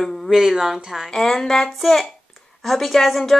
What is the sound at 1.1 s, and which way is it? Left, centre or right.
A woman's voice, centre.